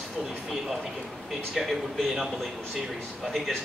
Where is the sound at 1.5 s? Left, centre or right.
Centre.